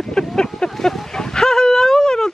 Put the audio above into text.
Hello, little